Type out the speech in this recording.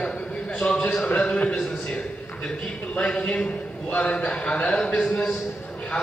So I'm not doing business here. The people like him who are in the halal business.